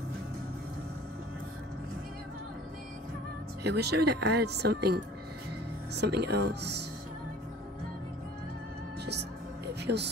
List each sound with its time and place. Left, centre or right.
3.6 s speech: right
9.8 s music: right